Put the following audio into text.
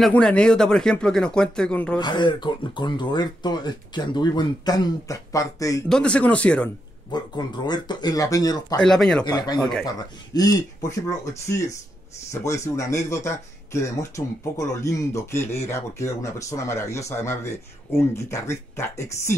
¿Alguna anécdota, por ejemplo, que nos cuente con Roberto? A ver, con Roberto es que anduvimos en tantas partes. ¿Dónde se conocieron? Bueno, con Roberto en la Peña de los Parras. En la Peña de los Parras. En la Peña de los Parras. Y, por ejemplo, sí, se puede decir una anécdota que demuestra un poco lo lindo que él era, porque era una persona maravillosa, además de un guitarrista eximio.